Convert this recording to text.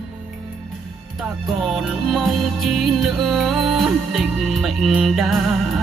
Ta còn mong chi nữa, định mệnh đã.